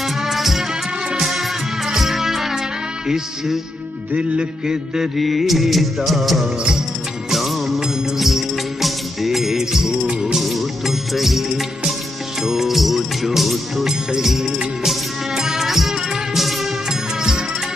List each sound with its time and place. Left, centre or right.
0.0 s music: centre
4.1 s music: right
5.1 s music: centre